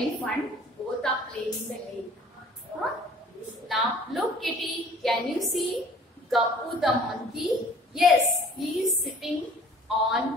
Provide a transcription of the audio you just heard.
Elephant both are playing in the lake. Huh? Now look, Kitty, can you see Gappu the monkey? Yes, he is sitting on